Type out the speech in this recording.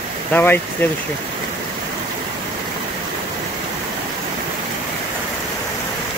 Давай, следующую.